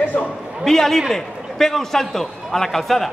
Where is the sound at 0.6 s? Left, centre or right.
Centre.